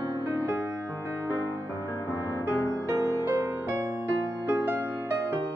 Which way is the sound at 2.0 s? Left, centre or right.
Left.